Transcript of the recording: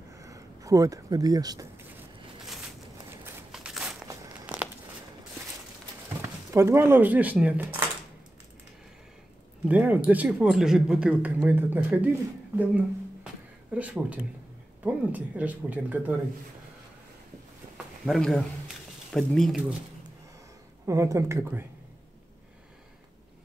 Вход, подъезд. Подвалов здесь нет. Да, вот до сих пор лежит бутылка. Мы тут находили давно. Распутин. Помните Распутин, который моргал, подмигивал? Вот он какой.